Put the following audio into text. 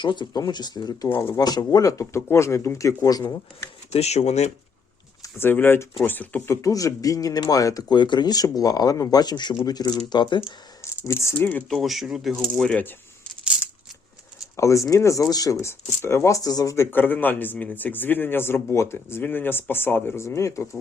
Що це в тому числі ритуали. Ваша воля, тобто кожної думки кожного, те, що вони заявляють в простір. Тобто тут же бійні немає такої, як раніше була, але ми бачимо, що будуть результати від слів, від того, що люди говорять. Але зміни залишились. Тобто Евас — це завжди кардинальні зміни, це як звільнення з роботи, звільнення з посади, розумієте? От.